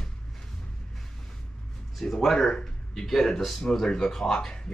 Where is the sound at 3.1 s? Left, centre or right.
Centre.